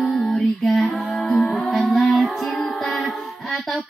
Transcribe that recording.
Curiga, tumbuhkanlah cinta atau.